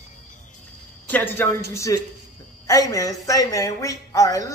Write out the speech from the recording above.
Can't teach on YouTube shit. Hey man, say man, we are.